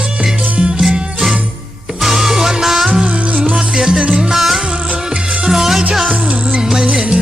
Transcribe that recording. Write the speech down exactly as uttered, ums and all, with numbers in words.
หัวนังมาเสียตึงนัง ร้อยช่างไม่เห็น